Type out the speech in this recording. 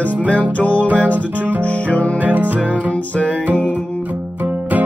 This mental institution, it's insane.